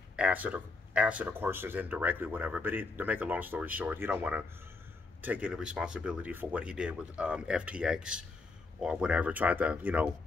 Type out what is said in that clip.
Answer the questions indirectly, whatever. But to make a long story short, he don't want to take any responsibility for what he did with FTX or whatever. Tried to, you know,